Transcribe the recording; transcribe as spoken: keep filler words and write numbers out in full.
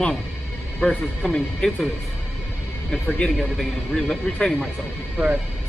One versus coming into this and forgetting everything and re- retraining myself. Right.